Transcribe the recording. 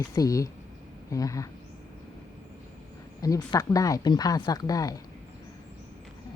สี เห็นไหมคะ อันนี้ซักได้เป็นผ้าซักได้